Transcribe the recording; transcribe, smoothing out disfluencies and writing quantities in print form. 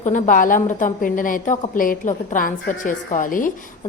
బాలామృతం పిండిని అయితే ఒక ప్లేట్లోకి ట్రాన్స్ఫర్ చేసుకోవాలి.